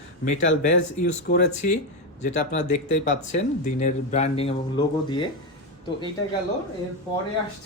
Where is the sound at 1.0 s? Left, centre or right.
Left.